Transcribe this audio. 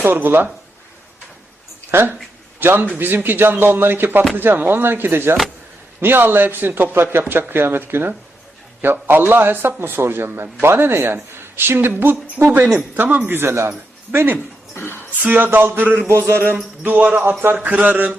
Sorgula. He? Can, bizimki can da onlarınki patlıcan mı? Onlarınki de can. Niye Allah hepsini toprak yapacak kıyamet günü? Ya Allah hesap mı soracağım ben? Bana ne yani? Şimdi bu benim. Tamam güzel abi. Benim. Suya daldırır bozarım, duvara atar kırarım.